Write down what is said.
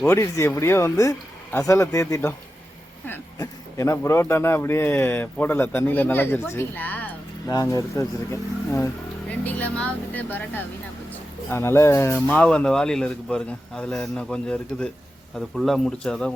ஓடிடுச்சு. எப்படியோ வந்து அசலை தேத்திட்டோம். ஏன்னா புரோட்டானா அப்படியே போடலை, தண்ணியில் நனைஞ்சிருச்சு. நாங்கள் எடுத்து வச்சுருக்கேன். 2 கிலோ மாவு கிட்ட பரோட்டா வீணா போச்சு. அதனால் மாவு அந்த வாளியில் இருக்குது பாருங்கள், அதில் இன்னும் கொஞ்சம் இருக்குது. அது ஃபுல்லாக முடிச்சாதான்.